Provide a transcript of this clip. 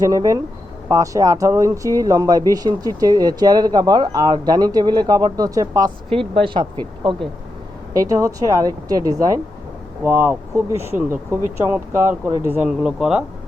নেবেন। পাশে 18 ইঞ্চি, লম্বায় 20 ইঞ্চি চেয়ারের কাভার। আর ডাইনিং টেবিলের কাভারটা হচ্ছে 5 feet by 7 fit. ওকে, এটা হচ্ছে আরেকটা ডিজাইন। ওয়াও, খুবই সুন্দর, খুবই চমৎকার করে ডিজাইনগুলো করা।